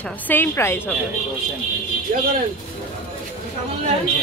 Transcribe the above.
Same price হবে।